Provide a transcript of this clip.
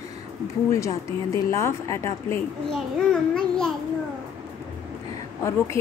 भूल जाते हैं। They laugh at our play. और वो।